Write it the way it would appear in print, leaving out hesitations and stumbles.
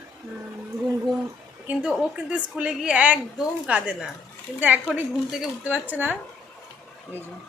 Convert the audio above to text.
ঘুম ঘুম, কিন্তু ও কিন্তু স্কুলে গিয়ে একদম কাঁদে না, কিন্তু এখনই ঘুম থেকে উঠতে পারছে না। এই যে।